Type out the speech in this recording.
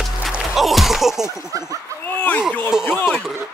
Oh! Oj, oj, oj!